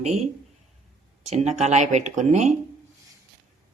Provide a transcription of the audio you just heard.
చిన్న కళాయి పెట్టుకుని.